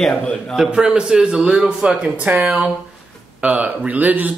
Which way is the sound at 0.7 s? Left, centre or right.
Centre.